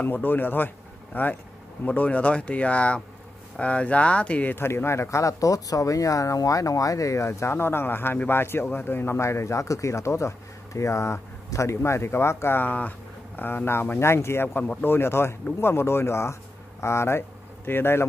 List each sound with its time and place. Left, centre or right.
0.0 s speech: left
4.6 s speech: left
12.5 s speech: left
14.6 s speech: left
14.9 s speech: left